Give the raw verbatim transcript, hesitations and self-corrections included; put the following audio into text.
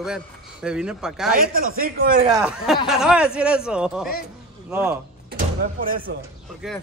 Ver, me vine para acá. Cállate los hocico, verga. No voy a decir eso. ¿Sí? No, no es por eso. ¿Por qué?